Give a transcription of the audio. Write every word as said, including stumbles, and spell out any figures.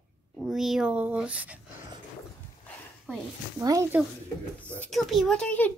Wheels. Wait, why the Scoopy, what are you